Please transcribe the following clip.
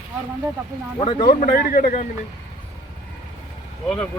அவர் வந்தா தப்பு. நான் உனக்கு கவர்மெண்ட் ஐடி கார்டை காமினி. போக.